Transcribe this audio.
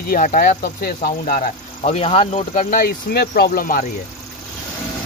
हटाया तब से साउंड आ रहा है। अब यहाँ नोट करना, इसमें प्रॉब्लम आ रही है।